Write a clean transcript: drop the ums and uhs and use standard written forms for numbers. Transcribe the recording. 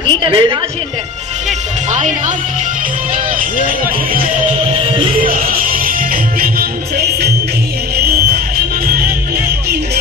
ఈటల రాజేందర్ ఆయన.